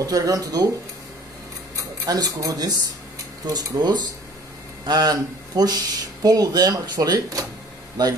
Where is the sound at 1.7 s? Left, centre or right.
Right.